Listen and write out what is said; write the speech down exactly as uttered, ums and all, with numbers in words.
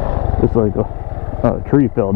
It's like a, a tree fell.